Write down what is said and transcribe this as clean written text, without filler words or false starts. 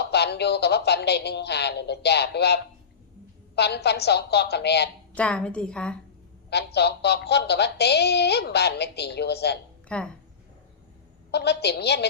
ฝันอยู่ก็ว่าฝันได้15เลยล่ะจ้าไปว่าฝันสองกอกกับแม่ จ้าแม่ตีคะ ฝันสองกอกคนก็มาเต็มบ้านแม่ตีอยู่ว่าซั่น ค่ะ คนมาเต็มเฮียนแม่